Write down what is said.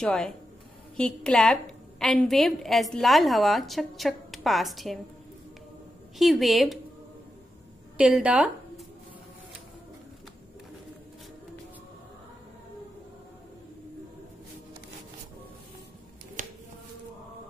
Joy. He clapped and waved as Lal Hawa chuck-chucked past him. He waved till the